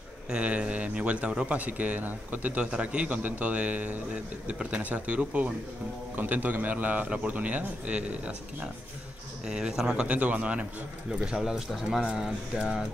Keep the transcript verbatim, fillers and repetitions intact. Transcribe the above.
Eh, mi vuelta a Europa, así que nada, contento de estar aquí, contento de, de, de pertenecer a este grupo, contento de que me den la, la oportunidad, eh, así que nada, eh, voy a estar más contento cuando ganemos. Lo que se ha hablado esta semana te ha